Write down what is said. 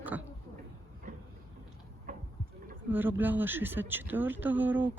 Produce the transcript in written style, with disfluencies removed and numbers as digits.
Виробляла 64-го року.